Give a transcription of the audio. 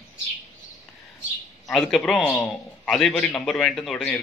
அதுக்கப்புறம் அதே மாதிரி நம்பர் வாங்கிட்டு வந்து உடனே.